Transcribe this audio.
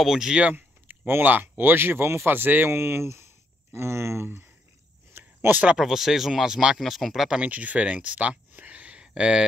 Bom dia, vamos lá. Hoje vamos fazer mostrar para vocês umas máquinas completamente diferentes, tá?